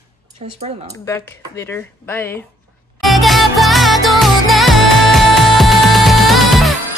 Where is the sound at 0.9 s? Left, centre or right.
Centre.